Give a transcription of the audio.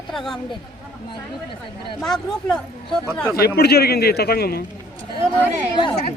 ఉండేది మా గ్రూప్లో. ఎప్పుడు జరిగింది ఈ తతంగము?